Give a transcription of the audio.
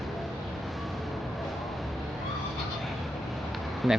Ne.